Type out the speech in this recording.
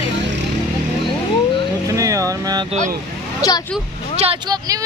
कुछ नहीं यार, मैं तो चाचू चाचू अपनी।